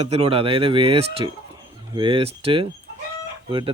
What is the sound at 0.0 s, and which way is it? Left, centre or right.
Speech, right.